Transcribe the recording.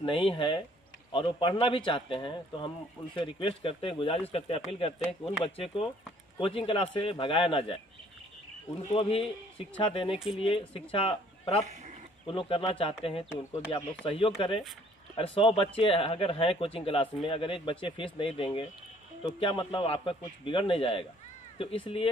नहीं है और वो पढ़ना भी चाहते हैं, तो हम उनसे रिक्वेस्ट करते हैं, गुजारिश करते हैं, अपील करते हैं कि उन बच्चे को कोचिंग क्लास से भगाया ना जाए। उनको भी शिक्षा देने के लिए, शिक्षा प्राप्त उन लोग करना चाहते हैं तो उनको भी आप लोग सहयोग करें। अगर 100 बच्चे अगर हैं कोचिंग क्लास में, अगर एक बच्चे फीस नहीं देंगे तो क्या मतलब आपका कुछ बिगड़ नहीं जाएगा। तो इसलिए।